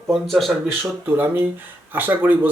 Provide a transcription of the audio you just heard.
50 আর 20 70। আমি আশা করি।